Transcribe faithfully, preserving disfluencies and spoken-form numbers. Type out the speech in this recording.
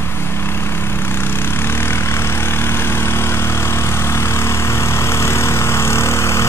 (no speech)